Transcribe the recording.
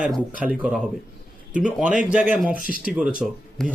বুক খালি করা হবে। তুমি অনেক জায়গায় মব সৃষ্টি করেছো।